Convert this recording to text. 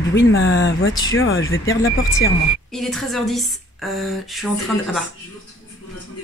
Bruit de ma voiture, je vais perdre la portière moi. Il est 13h10, je suis en train de... Ah bah.